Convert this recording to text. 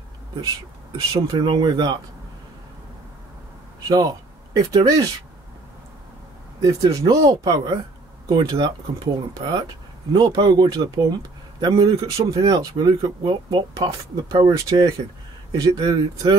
There's something wrong with that. So if there's no power going to that component part, no power going to the pump, then we look at something else. We look at what path the power is taking. Is it the